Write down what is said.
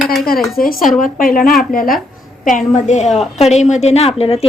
काय करायचं आहे, सर्वात पहिला ना आपल्याला पॅनमध्ये, कढईमध्ये ना आपल्याला तेल.